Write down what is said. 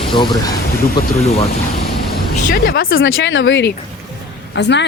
Добре, піду патрулювати. Що для вас означає Новий рік? А знаєте,